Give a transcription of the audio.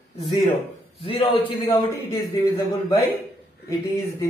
0. 0 వచ్చింది కాబట్టి it is divisible by, it is.